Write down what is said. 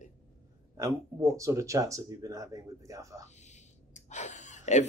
And what sort of chats have you been having with the gaffer?